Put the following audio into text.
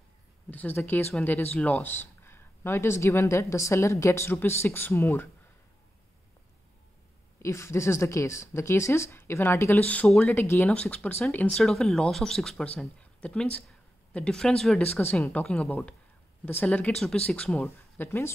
This is the case when there is loss. Now it is given that the seller gets rupees 6 more. If this is the case. The case is if an article is sold at a gain of 6% instead of a loss of 6%. That means the difference we are discussing, talking about, the seller gets rupees 6 more. That means